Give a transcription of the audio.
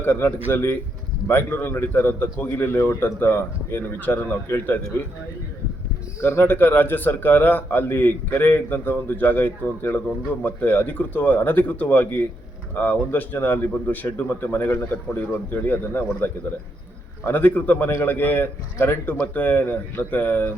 ಕರ್ನಾಟಕದಲ್ಲಿ ಬ್ಯಾಂಗ್ಳೂರಲ್ಲಿ ನಡೀತಾ ಇರೋಂಥ ಕೋಗಿಲೆ ಲೇಔಟ್ ಅಂತ ಏನು ವಿಚಾರ ನಾವು ಕೇಳ್ತಾ ಇದ್ದೀವಿ. ಕರ್ನಾಟಕ ರಾಜ್ಯ ಸರ್ಕಾರ ಅಲ್ಲಿ ಕೆರೆ ಇದ್ದಂಥ ಒಂದು ಜಾಗ ಇತ್ತು ಅಂತ ಹೇಳೋದೊಂದು, ಮತ್ತು ಅನಧಿಕೃತವಾಗಿ ಒಂದಷ್ಟು ಜನ ಅಲ್ಲಿ ಬಂದು ಶೆಡ್ಡು ಮತ್ತು ಮನೆಗಳನ್ನ ಕಟ್ಕೊಂಡಿದ್ರು ಅಂತೇಳಿ ಅದನ್ನು ಒಡೆದಾಕಿದ್ದಾರೆ. ಅನಧಿಕೃತ ಮನೆಗಳಿಗೆ ಕರೆಂಟು ಮತ್ತು